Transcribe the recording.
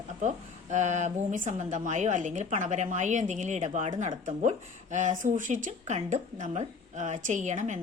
അപ്പോൾ ഭൂമി സംബന്ധമായോ അല്ലെങ്കിൽ പണപരമായോ എന്തെങ്കിലും ഇടപാട് നടത്തുമ്പോൾ സൂക്ഷിച്ചും കണ്ടും നമ്മൾ ചെയ്യണം.